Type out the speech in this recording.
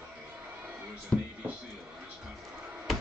Who is a Navy SEAL in this country.